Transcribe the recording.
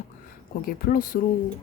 거기에 플러스로.